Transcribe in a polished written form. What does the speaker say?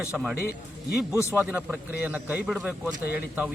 ಮಾಡಿ ಈ ಭೂಸ್ವಾಧೀನ ಪ್ರಕ್ರಿಯೆಯನ್ನು ಕೈ ಬಿಡಬೇಕು ಅಂತ ಹೇಳಿ ತಾವು.